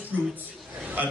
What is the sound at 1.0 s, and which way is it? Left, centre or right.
Speech, right.